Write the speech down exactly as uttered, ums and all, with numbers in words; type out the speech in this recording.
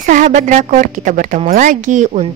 Sahabat drakor, kita bertemu lagi untuk